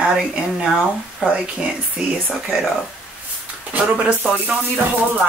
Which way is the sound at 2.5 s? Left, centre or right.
Centre.